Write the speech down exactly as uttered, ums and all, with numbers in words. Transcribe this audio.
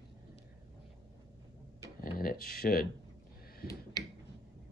And it should.